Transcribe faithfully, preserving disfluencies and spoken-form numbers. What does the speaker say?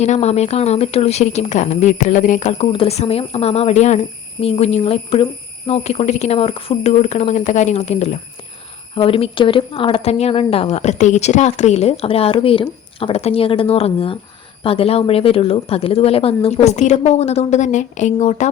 ഞാൻ അമ്മാമയെ കാണാൻ പറ്റുള്ളൂ ശരിക്കും. കാരണം വീട്ടിലുള്ളതിനേക്കാൾ കൂടുതൽ സമയം അമ്മാമ അവിടെയാണ്. മീൻ കുഞ്ഞുങ്ങളെപ്പോഴും നോക്കിക്കൊണ്ടിരിക്കണം, അവർക്ക് ഫുഡ് കൊടുക്കണം, അങ്ങനത്തെ കാര്യങ്ങളൊക്കെ ഉണ്ടല്ലോ. അപ്പോൾ അവർ മിക്കവരും അവിടെ തന്നെയാണ് ഉണ്ടാവുക. പ്രത്യേകിച്ച് രാത്രിയിൽ അവർ ആറുപേരും അവിടെ തന്നെയാണ് കിടന്ന് ഉറങ്ങുക. പകലാവുമ്പോഴേ വരുള്ളൂ. പകലിതുപോലെ വന്ന് പോകും. സ്ഥിരം പോകുന്നത് കൊണ്ട് തന്നെ എങ്ങോട്ടാ.